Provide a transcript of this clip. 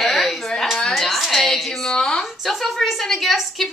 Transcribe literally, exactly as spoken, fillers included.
Very That's nice. Thank you, Mom. So feel free to send in gifts. Keep